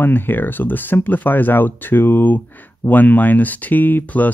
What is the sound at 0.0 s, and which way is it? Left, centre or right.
Speech, left.